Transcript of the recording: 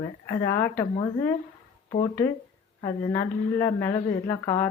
அது ஆட்டும் போது போட்டு அது நல்லா மிளகு எல்லாம் காரம்.